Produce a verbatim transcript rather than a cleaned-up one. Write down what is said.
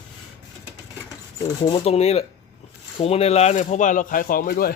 เออหุงมันตรงนี้แหละ หุงมันในร้านเนี่ยเพราะว่าเราขายของไปด้วย